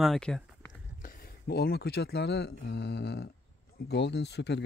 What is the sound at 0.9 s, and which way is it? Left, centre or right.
Speech, left.